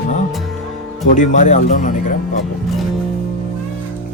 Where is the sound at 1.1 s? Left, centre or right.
Left.